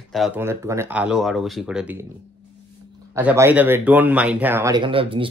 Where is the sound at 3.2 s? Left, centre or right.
Centre.